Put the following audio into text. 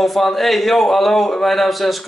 Van, hey yo, hallo, mijn naam is Dennis.